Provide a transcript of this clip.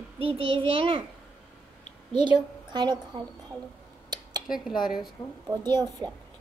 इतनी तेज है ना। ये लो, खा लो खा लो खा लो। क्या खिला रहे हो उसको? पौधे और फ्लावर।